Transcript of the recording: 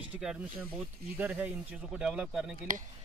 District administration बहुत eager है इन चीज़ों को डेवलप करने के लिए।